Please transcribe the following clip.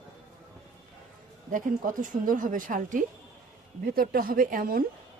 দেখেন কত সুন্দর হবে শালটি, ভেতরটা হবে এমন।